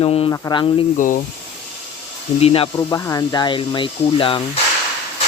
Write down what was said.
Nung nakaraang linggo, hindi na aprubahan dahil may kulang.